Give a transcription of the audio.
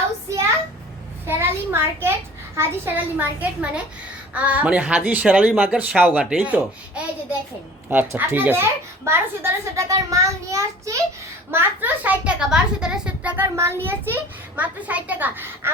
Gausia Sherali market, হাজি Sherali market, মানে মানে হাজি Sherali market শাহঘাট, এই তো? এই যে দেখেন। আচ্ছা, ঠিক আছে। আপনাদের 1200-1300 টাকার মাল নিয়ে আসছি মাত্র 60 টাকা। 1200-1300 টাকার মাল নিয়ে আসছি মাত্র 60 টাকা।